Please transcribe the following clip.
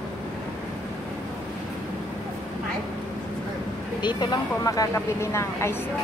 Dito lang po makakabili ng ice.